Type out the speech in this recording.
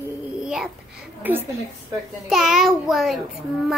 Yep. I'm not going to expect anybody That one's